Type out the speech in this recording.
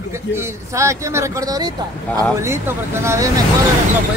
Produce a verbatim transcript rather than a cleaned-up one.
Y ¿sabe a quién me recordó ahorita? A Julito, porque una vez me acuerdo que